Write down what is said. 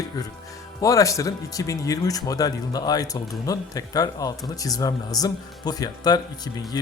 Ürün. Bu araçların 2023 model yılına ait olduğunun tekrar altını çizmem lazım. Bu fiyatlar 2020